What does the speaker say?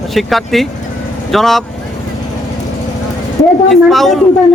শিক্ষার্থী জনাব ইসমাউল।